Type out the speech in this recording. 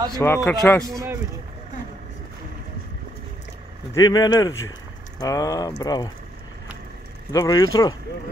Svaka čast. Dim Energy. A, bravo. Dobro jutro.